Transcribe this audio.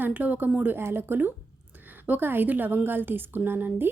దాంట్లో ఒక 3 యాలకులు, ఒక 5 లవంగాలు తీసుకున్నానండి.